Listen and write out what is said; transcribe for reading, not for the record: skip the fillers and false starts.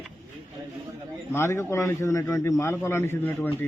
మాదిగ కులానికి చెందినటువంటి, మాల కులానికి చెందినటువంటి.